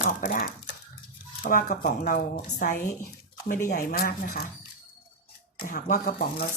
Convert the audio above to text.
ออกก็ได้ เพราะว่ากระป๋องเราไซส์ไม่ได้ใหญ่มากนะคะ แต่หากว่ากระป๋องเรา